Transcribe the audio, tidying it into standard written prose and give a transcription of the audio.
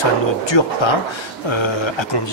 Ça ne dure pas, à condition.